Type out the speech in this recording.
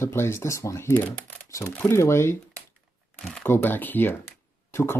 To place this one here. So put it away and go back here to